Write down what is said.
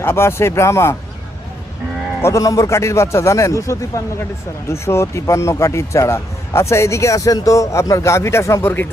আবার সেই ব্রাহ্মা। কত নম্বর কাঠির বাচ্চা জানেন? 253 কাঠির চারা। 253 কাঠির চারা। আচ্ছা, এদিকে আসেন তো, আপনার গাভীটা সম্পর্কে।